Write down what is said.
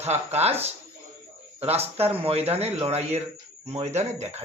কাজ রাস্তার ময়দানে, লড়াইয়ের ময়দানে দেখা।